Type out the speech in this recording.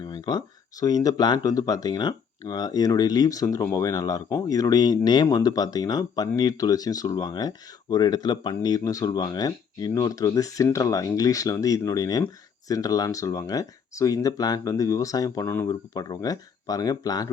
வாங்கிக்கலாம். ஸோ இந்த பிளான்ட் வந்து பார்த்திங்கன்னா இதனுடைய லீவ்ஸ் வந்து ரொம்பவே நல்லாயிருக்கும். இதனுடைய நேம் வந்து பார்த்திங்கன்னா பன்னீர் துளசின்னு சொல்லுவாங்க. ஒரு இடத்துல பன்னீர்னு சொல்லுவாங்க. இன்னொருத்தர் வந்து சிண்ட்ரலா, இங்கிலீஷில் வந்து இதனுடைய நேம் சிண்ட்ரலான்னு சொல்லுவாங்க. ஸோ இந்த பிளான்ட் வந்து விவசாயம் பண்ணணும்னு விருப்பப்படுறவங்க பாருங்கள், பிளான்ட்.